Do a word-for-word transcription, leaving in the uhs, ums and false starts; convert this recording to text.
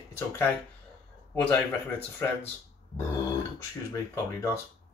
It's okay. Would I recommend it to friends? Excuse me, probably not.